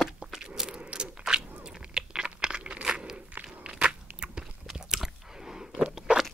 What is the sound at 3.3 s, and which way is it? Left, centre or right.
Biting, right.